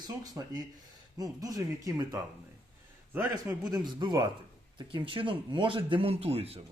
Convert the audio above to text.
Ресурсна і, ну, дуже м'який метал в неї. Зараз ми будемо збивати. Таким чином, може, демонтується.